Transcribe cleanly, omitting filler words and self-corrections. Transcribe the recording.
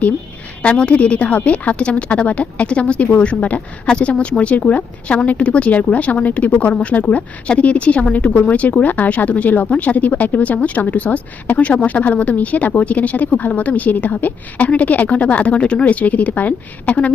ডিম। তার মধ্যে দিয়ে দিতে হবে হাফ চা চামচ আদা বাটা, 1 চা চামচ দিব রসুন বাটা, হাফ চা চামচ মরিচের গুঁড়া, সামান্য একটু দিব জিরার গুঁড়া, সামান্য একটু দিব গরম মশলার গুঁড়া, সাথে দিয়ে দিচ্ছি সামান্য একটু গোলমরিচের গুঁড়া আর স্বাদ অনুযায়ী লবণ, সাথে দিব 1 টেবিল চামচ টমেটো সস। এখন সব মশলা ভালো মতো মিশিয়ে তারপর চিকেনের সাথে খুব ভালো মতো মিশিয়ে নিতে হবে। এখন এটাকে 1 ঘন্টা বা আধা ঘন্টার জন্য রেস্টে রেখে দিতে পারেন। এখন আমি